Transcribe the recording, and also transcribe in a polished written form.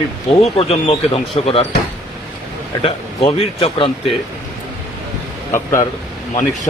বহু প্রজন্মকে ধ্বংস করার একটা গভীর চক্রান্তে ডক্টর মানিক।